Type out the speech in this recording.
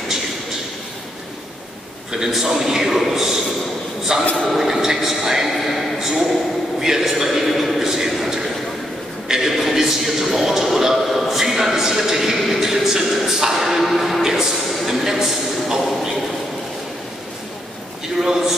Für den Song Heroes sang Bowie den Text ein, so wie er es bei Edith Cook gesehen hatte. Er improvisierte Worte oder finalisierte hingekritzelte Zeilen erst im letzten Augenblick. Heroes.